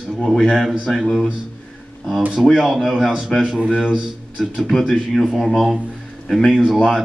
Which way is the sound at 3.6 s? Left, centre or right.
Right.